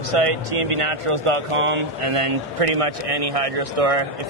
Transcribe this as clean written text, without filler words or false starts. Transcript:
Website, tnbnaturals.com, and then pretty much any hydro store. If